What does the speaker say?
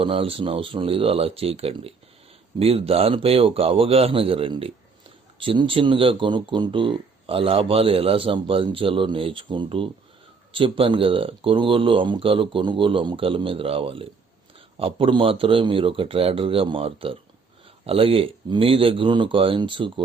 కొనాల్సిన అవసరం లేదు, అలా చేయకండి. మీరు దానిపై ఒక అవగాహనగా రండి. చిన్న చిన్నగా కొనుక్కుంటూ ఆ లాభాలు ఎలా సంపాదించాలో నేర్చుకుంటూ, చెప్పాను కదా, కొనుగోలు అమ్మకాలు, కొనుగోలు అమ్మకాల మీద రావాలి. అప్పుడు మాత్రమే మీరు ఒక ట్రేడర్గా మారుతారు. అలాగే మీ దగ్గర ఉన్న కాయిన్స్.